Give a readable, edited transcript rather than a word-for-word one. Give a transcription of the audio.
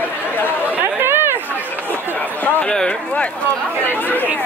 Hello. What?